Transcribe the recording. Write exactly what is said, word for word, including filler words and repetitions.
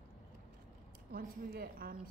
Once we get um.